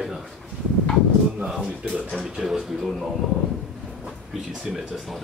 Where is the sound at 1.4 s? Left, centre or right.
Centre.